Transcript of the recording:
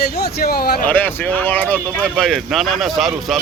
અરે સેવાવાળાનો તમે ભાઈ, ના ના ના, સારું સારું.